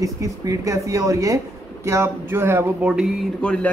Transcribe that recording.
इसकी स्पीड कैसी है और ये क्या जो है वो बॉडी को रिलैक्स।